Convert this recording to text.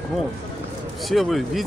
Ну, все вы видите.